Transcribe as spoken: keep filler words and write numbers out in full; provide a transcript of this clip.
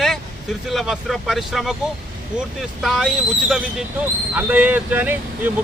సిరిసిల్ల వస్త్ర పరిశ్రమకు పూర్తి స్థాయి ఉచిత విద్యుత్తు అందజేయొచ్చని ఈ.